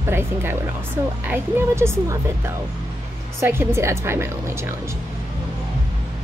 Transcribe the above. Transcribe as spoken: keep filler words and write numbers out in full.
But I think I would also, I think I would just love it though. So I can say that's probably my only challenge.